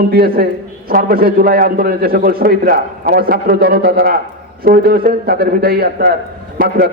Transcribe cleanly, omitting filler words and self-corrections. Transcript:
দিয়েছে। সর্বশেষ জুলাই আন্দোলনে যে সকল শহীদরা, আমার ছাত্র জনতা যারা শহীদ হয়েছে, তাদের বিদায়ী আত্মার মাগফিরাত।